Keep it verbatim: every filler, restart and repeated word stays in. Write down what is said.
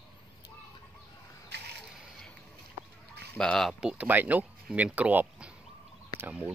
បើពួកត្បែកនោះមានគ្រាប់មូល។